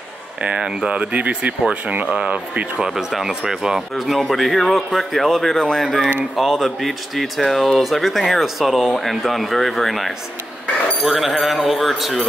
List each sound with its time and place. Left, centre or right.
0.6 s speech: centre
1.4 s speech: right
2.9 s speech: centre
3.9 s speech: centre